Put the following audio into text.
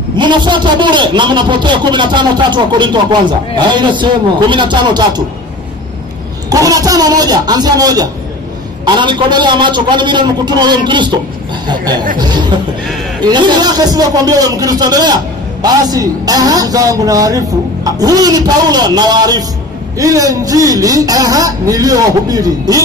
Mnafuata bure na mnapotea. 15:3 wa Korinto wa kwanza. Inasema 15:3. 15:1, anzia 1. Ananikodolea macho, kwani mimi nimekutuma wewe Mkristo? Mimi yake sija kuambia wewe Mkristo, endelea. Basi ndugu zangu na waarifu, Huyu ni Paulo na waarifu ile Injili niliyowahubiri.